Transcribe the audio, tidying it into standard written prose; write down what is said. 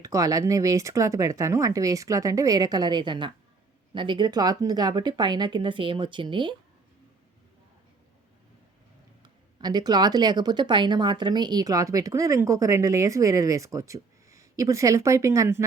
పెట్టుకోవాలి. అది నేను వేస్ట్ క్లాత్ పెడతాను. అంటే వేస్ట్ క్లాత్ అంటే వేరే కలర్ ఏదన్నా. నా దగ్గర క్లాత్ ఉంది కాబట్టి పైన కింద సేమ్ వచ్చింది. అదే క్లాత్ లేకపోతే పైన మాత్రమే ఈ క్లాత్ పెట్టుకుని ఇంకొక 2 లేయర్స్ వేరేది వేసుకోవచ్చు. ఇప్పుడు సెల్ఫ్ పైపింగ్ అంటున్నా.